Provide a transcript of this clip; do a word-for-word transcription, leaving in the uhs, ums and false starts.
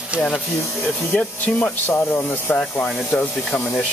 Yeah, and if you if you get too much solder on this back line, it does become an issue.